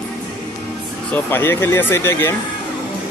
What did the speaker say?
চ' পাহিয়ে খেলি আছে এতিয়া গেম।